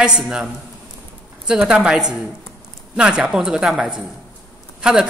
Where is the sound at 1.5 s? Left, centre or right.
Centre.